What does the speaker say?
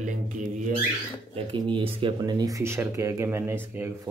Link की हुई है, लेकिन ये इसके अपने नहीं, फिशर के आगे मैंने इसके।